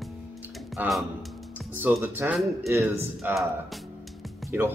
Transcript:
So the 10 is, you know,